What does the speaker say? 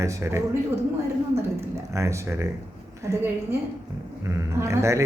ശരി. ഉള്ളിൽ ഒതുങ്ങുമായിരുന്നു എന്നറിയത്തില്ല. ശരി. അത് കഴിഞ്ഞ് എന്തായാലും.